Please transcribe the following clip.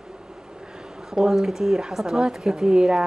خطوات كثيرة حصلت. خطوات كثيرة.